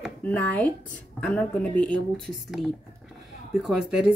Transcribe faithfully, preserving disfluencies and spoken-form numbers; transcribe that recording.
Night, I'm not gonna be able to sleep because that is.